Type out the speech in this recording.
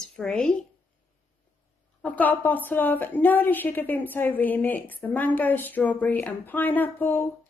Free. I've got a bottle of No Added Sugar Vimto Remix, the mango, strawberry and pineapple.